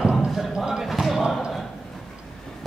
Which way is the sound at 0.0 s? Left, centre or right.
Centre.